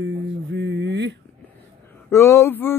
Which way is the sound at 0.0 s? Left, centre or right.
Right.